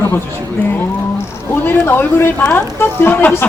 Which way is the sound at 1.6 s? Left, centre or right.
Left.